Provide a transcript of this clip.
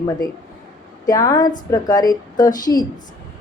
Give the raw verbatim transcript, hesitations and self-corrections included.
मध्ये. त्याच प्रकारे तशीच.